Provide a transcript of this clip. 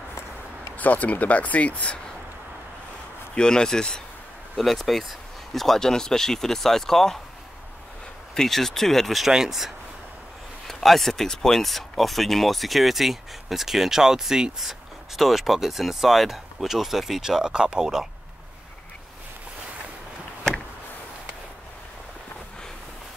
Starting with the back seats, you'll notice the leg space is quite generous, especially for this size car. Features two head restraints, ISOFIX points offering you more security when securing child seats, storage pockets in the side, which also feature a cup holder.